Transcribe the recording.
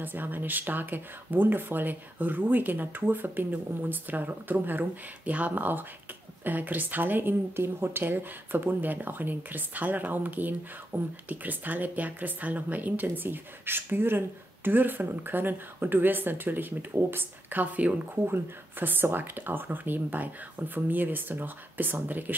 Also wir haben eine starke, wundervolle, ruhige Naturverbindung um uns drumherum. Wir haben auch Kristalle in dem Hotel verbunden, werden auch in den Kristallraum gehen, um die Kristalle, Bergkristall nochmal intensiv spüren dürfen und können. Und du wirst natürlich mit Obst, Kaffee und Kuchen versorgt, auch noch nebenbei. Und von mir wirst du noch besondere Geschenke.